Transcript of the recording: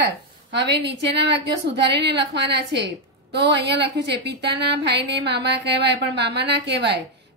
હવે નીચેના વાક્યો સુધારીને લખવાના છે. તો અહીંયા લખ્યું છે, પિતાના ભાઈને મામા કહેવાય પણ મામા ના કહેવાય.